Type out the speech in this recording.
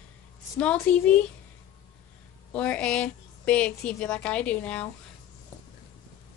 Small TV or a big TV like I do now.